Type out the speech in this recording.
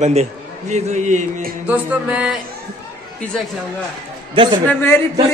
बंदे। ये तो ये मैं दोस्तों मैं पिज्जा खिलाऊंगा। 10 रुपए। मेरी।